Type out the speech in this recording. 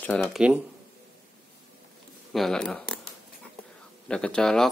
Colokin, nyala noh. Udah kecolok.